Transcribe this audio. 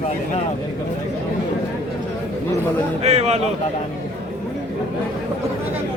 ए वालो.